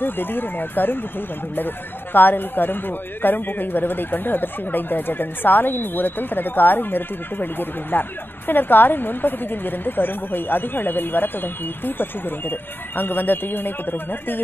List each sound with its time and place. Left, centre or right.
0.0 s a man's voice: left
2.1 s a man's voice: left